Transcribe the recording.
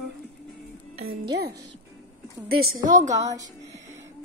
And yes, this is all, guys.